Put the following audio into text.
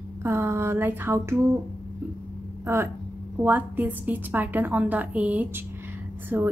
Like how to work this stitch pattern on the edge. So